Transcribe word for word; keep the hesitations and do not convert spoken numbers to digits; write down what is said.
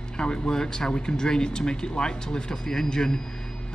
How it works, how we can drain it to make it light to lift off the engine.